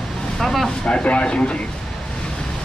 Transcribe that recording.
3包。来大收钱。